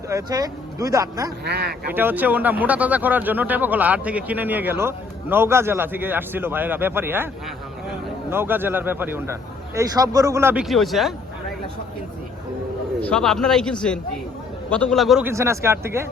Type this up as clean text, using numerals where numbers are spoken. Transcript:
হচ্ছে দুই দাঁত না? হ্যাঁ। এটা হচ্ছে ওনার মোটা তাজা করার জন্য টেপাখোলা হাট থেকে কিনে নিয়ে গেল। নওগাঁ জেলা থেকে আসছিল ভাইরা, ব্যাপারী। হ্যাঁ, নওগাঁ জেলার ব্যাপারী ওনার। এই সব গরুগুলা বিক্রি হয়েছে? হ্যাঁ, আমরা এগুলা সব কিনছি। সব আপনারাই কিনছেন? কতগুলা গরু কিনছেন আজকে হাট থেকে?